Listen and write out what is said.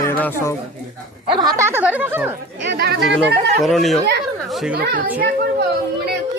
এরা সব যেগুলো করণীয় সেগুলো করছে।